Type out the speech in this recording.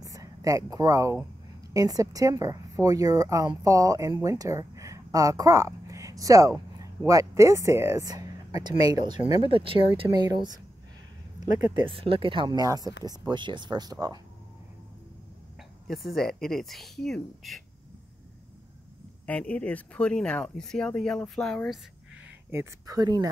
That grow in September for your fall and winter crop. So what this is are tomatoes. Remember the cherry tomatoes? Look at this. Look at how massive this bush is, first of all. This is it. It is huge. And it is putting out, you see all the yellow flowers? It's putting